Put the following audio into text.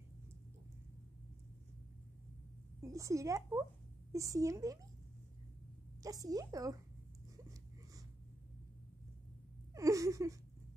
You see that boy? You see him, baby? That's you.